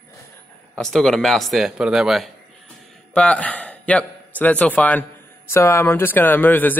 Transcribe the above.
I still got a mouse there, put it that way. But yep, so that's all fine. So I'm just going to move the